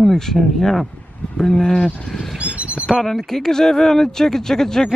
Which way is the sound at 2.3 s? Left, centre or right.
Right.